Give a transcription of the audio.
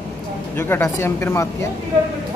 जो कि 88 एम्पियर में आती है।